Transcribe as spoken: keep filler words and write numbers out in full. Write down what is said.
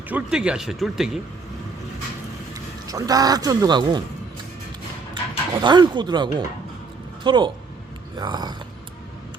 쫄떼기 아시죠? 쫄떼기? 쫀득쫀득하고 꼬들꼬들하고 서로. 야.